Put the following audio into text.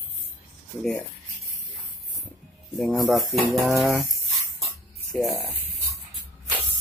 Lihat dengan rapinya ya.